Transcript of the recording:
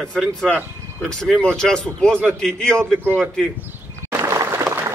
Crnca, kojeg sam imao čast upoznati i odlikovati.